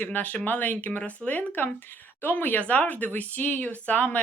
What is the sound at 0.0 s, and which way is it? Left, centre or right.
Speech, left.